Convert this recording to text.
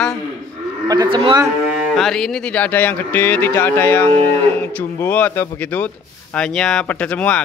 Pedet semua. Hari ini tidak ada yang gede, tidak ada yang jumbo atau begitu, hanya pedet semua.